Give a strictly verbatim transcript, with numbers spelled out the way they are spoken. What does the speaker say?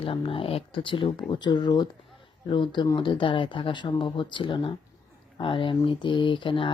না। এক তো ছিল প্রচুর রোদ, রোদের মধ্যে দাঁড়ায় থাকা সম্ভব হচ্ছিল না। আর এমনিতে এখানে।